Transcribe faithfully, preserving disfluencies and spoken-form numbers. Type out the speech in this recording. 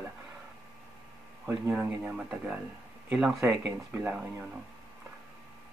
Hold nyo ng ganyan matagal. Ilang seconds, bilangin nyo, no?